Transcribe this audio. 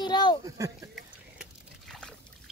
رو۔